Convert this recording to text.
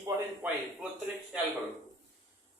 Important point, প্রত্যেকে খেয়াল করো।